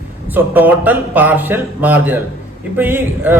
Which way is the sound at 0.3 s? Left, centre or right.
Centre.